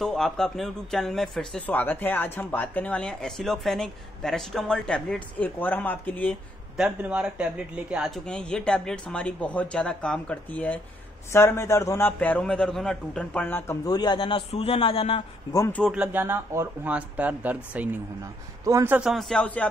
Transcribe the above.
तो आपका अपने YouTube channel में फिर से स्वागत है। आज हम बात करने वाले हैं एसिलोफेनिक पैरासीटामोल टैबलेट्स। एक और हम आपके लिए दर्द निवारक टैबलेट लेके आ चुके हैं। ये टैबलेट्स हमारी बहुत ज़्यादा काम करती है। सर में दर्द होना, पैरों में दर्द होना, टूटन पड़ना, कमजोरी आ जाना, सूजन आ जाना, गुम चोट लग जाना और वहाँ पर दर्द सही नहीं होना, तो उन सब समस्याओं से आप।